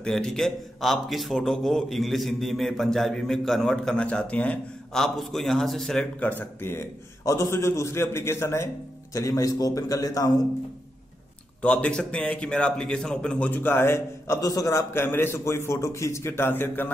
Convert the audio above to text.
हैं, ठीक है। आप किस फोटो को इंग्लिश, हिंदी में, पंजाबी में कन्वर्ट करना चाहते हैं, आप उसको यहाँ से सेलेक्ट कर सकते हैं। और दोस्तों जो दूसरी एप्लीकेशन है, चलिए मैं इसको ओपन कर लेता हूँ। तो आप देख सकते हैं कि मेरा एप्लीकेशन ओपन हो चुका है। अब दोस्तों अगर आप कैमरे से कोई फोटो खींच के ट्रांसलेट करना